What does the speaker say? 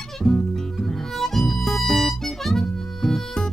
(no speech)